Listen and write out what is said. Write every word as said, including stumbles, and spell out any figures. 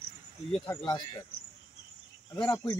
तो ये था ग्लास ट्रैप। अगर आपको।